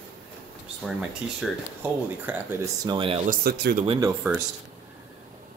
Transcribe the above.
Just wearing my t-shirt. Holy crap, it is snowing out. Let's look through the window first.